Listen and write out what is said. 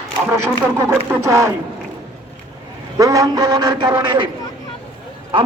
আমরা সতর্ক করতে চাই, এই আন্দোলনের কারণে।